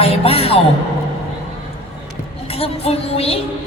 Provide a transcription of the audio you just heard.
เปล่า เกินปุยมุย